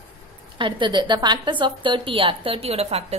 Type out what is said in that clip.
அடுத்தது the factors of 30 are, 30யோட factors.